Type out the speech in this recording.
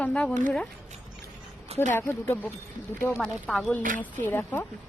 সন্ধ্যা বন্ধুরা। তো দেখো দুটো দুটো মানে পাগল নিয়ে এসছি, দেখো।